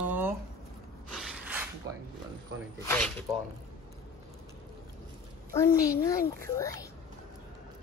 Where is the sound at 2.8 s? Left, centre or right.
Centre.